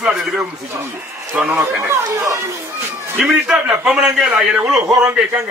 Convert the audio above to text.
Fila de bɛ misijugu ye sɔ nɔnɔ kɛnɛ. I m'i dabila bamanankɛ la, yɛrɛwolo hɔrɔnkɛ i kan.